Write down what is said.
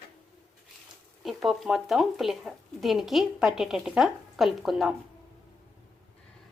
ఈ పోపు మొత్తం పులిహోర దీనికి పట్టేటట్టుగా కలుపుకుందాం.